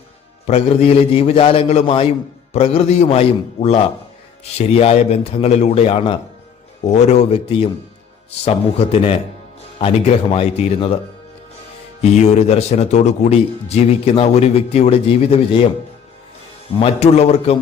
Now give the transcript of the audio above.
പ്രകൃതിയിലെ ജീവജാലങ്ങളുമായും പ്രകൃതിയുമായും ഉള്ള ശരിയായ ബന്ധങ്ങളിലൂടെയാണ് ഓരോ വ്യക്തിയും സമൂഹത്തിന് അനുഗ്രഹമായി തീരുന്നത്. ഈ ഒരു ദർശനത്തോടു കൂടി ജീവിക്കുന്ന ഒരു വ്യക്തിയുടെ ജീവിത വിജയം മറ്റുള്ളവർക്കും.